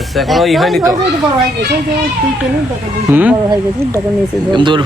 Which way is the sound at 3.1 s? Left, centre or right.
Centre.